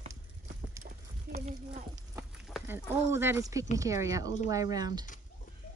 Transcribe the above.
And all that is picnic area all the way around.